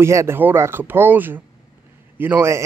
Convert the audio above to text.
We had to hold our composure, you know,